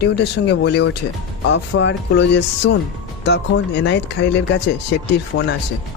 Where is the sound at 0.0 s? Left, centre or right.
Left.